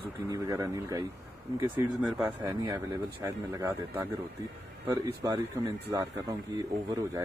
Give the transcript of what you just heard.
Zucchini वगैरह नहीं लगाई, उनके सीड्स मेरे पास है नहीं अवेलेबल, शायद मैं लगा देता अगर होती, पर इस बारिश का मैं इंतज़ार कर रहा हूँ कि ये ओवर हो जाए।